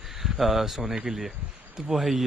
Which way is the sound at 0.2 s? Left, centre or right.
Centre.